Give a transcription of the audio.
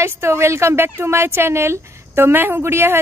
तो welcome back to my channel. तो मैं हूँ गुड़िया।